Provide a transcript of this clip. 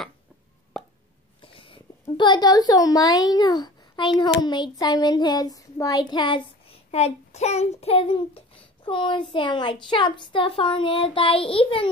But also mine homemade Simon Says white has had 10 tentacles and like chop stuff on it. I even